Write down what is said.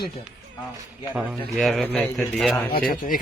হ্যাঁ, gear oil এতে দেওয়া হয়েছে।